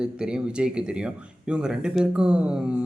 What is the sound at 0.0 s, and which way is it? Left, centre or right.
Speech, centre.